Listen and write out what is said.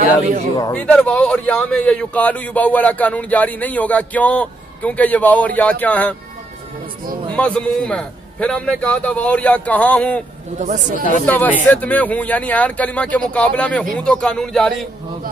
इधर वाव और या में ये युकालू युबाऊ वाला कानून जारी नहीं होगा। क्यों? क्योंकि ये वाव और या क्या है? मज़मूम है। फिर हमने कहा था वाव और या कहाँ हूँ? मुतवस्सित में हूँ, यानी ऐन कलिमा के मुकाबला में हूँ तो कानून जारी।